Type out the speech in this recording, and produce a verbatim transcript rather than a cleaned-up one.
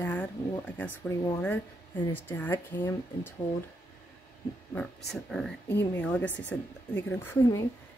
Dad, well, I guess what he wanted, and his dad came and told, or sent or email, I guess they said they could include me.